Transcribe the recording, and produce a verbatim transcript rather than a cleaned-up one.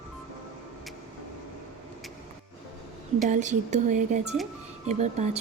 ডাল সিদ্ধ হয়ে গেছে। এবার পাঁচ।